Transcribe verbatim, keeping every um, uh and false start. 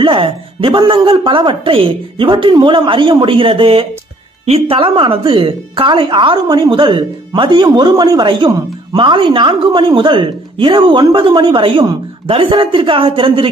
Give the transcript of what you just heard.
உள்ள நிபந்தங்கள் பலவற்றை இவற்றின் மூலம் அறிய முடிகிறது. இத்தலமானது காலை ஆறு மணி முதல் மதியம் ஒரு மணி வரையும், மாலை நான்கு மணி முதல் இரவு ஒன்பது மணி வரையும் தரிசனத்திற்காக திறந்திருக்கிறது.